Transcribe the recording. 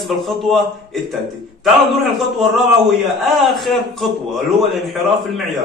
الخطوة الثالثة. تعالوا نروح الخطوة الرابعة وهي آخر خطوة اللي هو الانحراف المعياري.